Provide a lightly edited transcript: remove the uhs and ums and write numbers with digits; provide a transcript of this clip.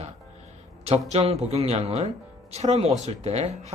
적정 복용량은 차로 먹었을 때.